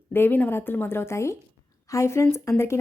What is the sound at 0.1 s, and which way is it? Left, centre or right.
A woman's voice, left.